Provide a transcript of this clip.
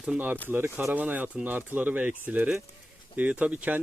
Artıları, karavan hayatının artıları ve eksileri. Tabii kendi